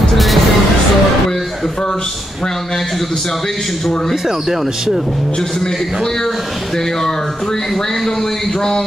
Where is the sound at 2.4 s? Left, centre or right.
Centre.